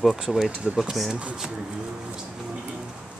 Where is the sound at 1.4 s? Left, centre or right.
Centre.